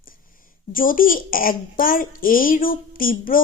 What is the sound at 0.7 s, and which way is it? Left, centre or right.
A woman's voice, left.